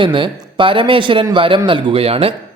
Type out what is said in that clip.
എന്ന് പരമേശ്വരൻ വരം നൽകുകയാണ്.